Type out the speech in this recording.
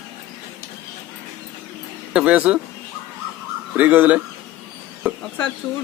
Face ఫ్రీగా వదిలే. ఒకసారి చూడు.